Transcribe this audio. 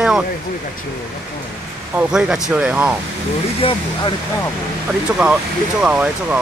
哦，火共烧咧吼。无你这无，啊你看无？啊你足𠢕，你足𠢕的，足𠢕。